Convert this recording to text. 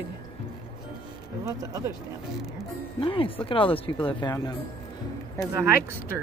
There's lots of other stamps in here. Nice. Look at all those people that found them. The hikester.